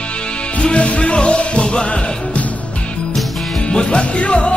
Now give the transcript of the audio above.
Čuješ li lopova, moj slatki.